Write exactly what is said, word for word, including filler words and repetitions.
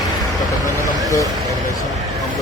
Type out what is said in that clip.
പെട്ടെന്ന് തന്നെ നമുക്ക് ഏകദേശം നമ്മൾ.